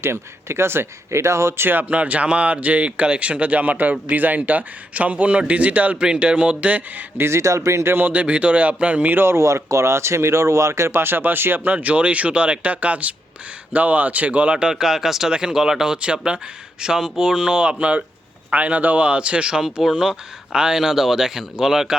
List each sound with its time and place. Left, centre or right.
0.0 s speech: right
1.2 s speech: right
1.6 s speech: right
1.9 s speech: right
7.2 s speech: right
7.9 s speech: right
9.0 s speech: right
9.3 s speech: right
11.7 s speech: right; by 21.9 s centre